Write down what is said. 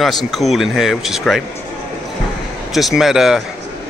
Nice and cool in here, which is great. Just met a